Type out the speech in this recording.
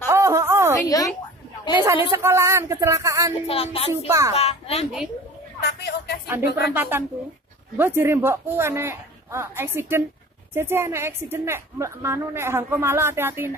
Oh. Ning ndi? Ning sandi sekolahan kecelakaan Siupa. Ning ndi? Tapi oke sih. Andi perempatanku. Mbok jere mbokku enek accident. Cece enek accident nek manu nek hangko malah hati-hati.